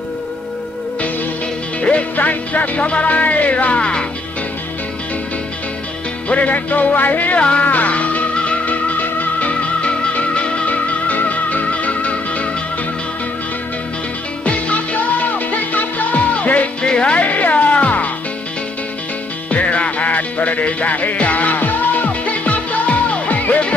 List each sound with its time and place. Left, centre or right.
1.8 s music: left
6.2 s music: left
14.4 s music: left
19.5 s music: left